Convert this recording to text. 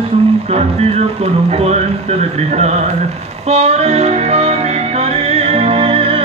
Es un castillo con un puente de cristal, por eso mi cariño.